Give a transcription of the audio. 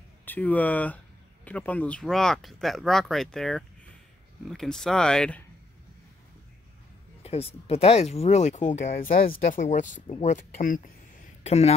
To get up on those rocks, that rock right there, and look inside. But that is really cool, guys. That is definitely worth coming out.